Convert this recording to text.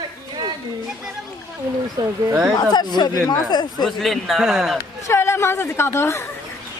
মাছের ছবি, মাছের ছবি। বুঝলেন না? শৈলা মাছ আছে কাদো।